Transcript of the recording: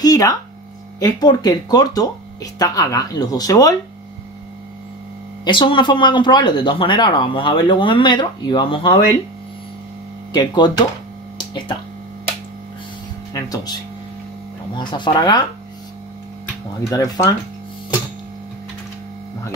Gira es porque el corto está acá en los 12 volts. Eso es una forma de comprobarlo. De todas maneras, ahora vamos a verlo con el metro y vamos a ver que el corto está. Entonces, vamos a zafar acá. Vamos a quitar el fan. Vamos a